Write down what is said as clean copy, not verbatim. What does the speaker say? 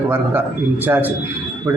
వర్గ ఇన్ఛార్జ్.